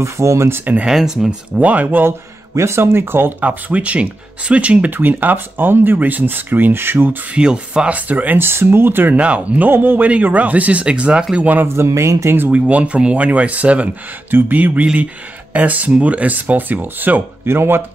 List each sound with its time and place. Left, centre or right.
0.0 s speech: right
0.8 s speech: centre
1.6 s speech: right
2.0 s speech: right
7.3 s speech: centre; by 9.2 s right
9.2 s speech: right
9.7 s speech: right; by 11.4 s centre
11.6 s speech: right
12.4 s speech: right